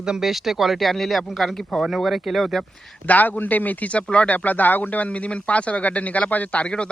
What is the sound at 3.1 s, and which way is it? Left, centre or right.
A man's voice, left.